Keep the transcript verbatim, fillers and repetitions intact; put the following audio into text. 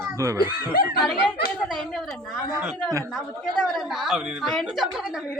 నువ్వే పెట్టు. కడిగేది చేసేది అవన్నీ ఎవరన్నా, మోసేది ఎవరన్నా, ఉతికేది ఎవరన్నా, అవన్నీ చెప్పలేదన్నా మీరు.